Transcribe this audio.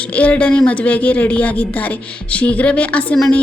ಎರಡನೇ ಮದುವೆಗೆ ರೆಡಿಯಾಗಿದ್ದಾರೆ. ಶೀಘ್ರವೇ ಹಸೆಮಣೆ.